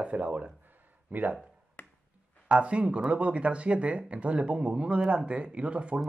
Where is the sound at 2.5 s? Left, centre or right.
Right.